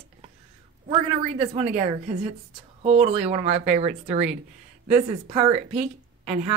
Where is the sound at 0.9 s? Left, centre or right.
Right.